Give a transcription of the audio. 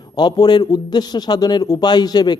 অপরের উদ্দেশ্য সাধনের উপায় হিসেবে।